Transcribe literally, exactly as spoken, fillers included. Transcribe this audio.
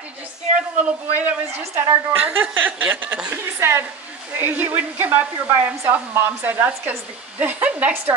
Did you scare the little boy that was just at our door? Yep. He said he wouldn't come up here by himself. And Mom said that's because the, the next door.